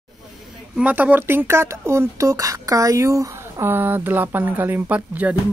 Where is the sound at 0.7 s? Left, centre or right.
Centre; by 3.6 s right.